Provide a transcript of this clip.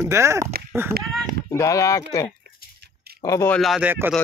दे direct. ओ बोला देखो तो।